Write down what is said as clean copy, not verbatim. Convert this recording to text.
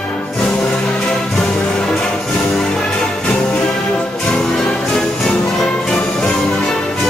Только перекресток.